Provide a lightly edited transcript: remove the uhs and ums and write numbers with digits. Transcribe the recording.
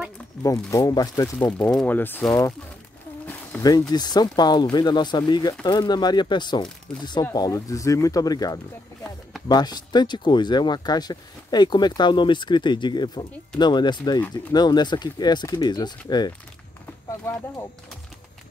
Bombom, bastante bombom, olha só. Vem de São Paulo, vem da nossa amiga Ana Maria Pesson, de São Paulo. Dizer muito obrigado. Muito obrigada. Bastante coisa, é uma caixa. E aí, como é que tá o nome escrito aí? Não, é nessa daí. Não, nessa aqui, essa aqui mesmo. É. Para guarda-roupa.